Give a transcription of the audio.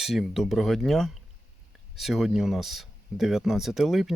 Всім доброго дня. Сьогодні у нас 19 липня.